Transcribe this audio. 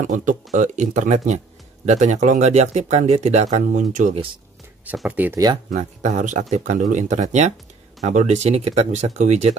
Untuk internetnya, datanya. Kalau nggak diaktifkan dia tidak akan muncul guys. Seperti itu ya. Nah, kita harus aktifkan dulu internetnya. Nah, baru di sini kita bisa ke widget.